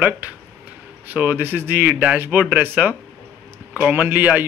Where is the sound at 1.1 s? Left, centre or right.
Right.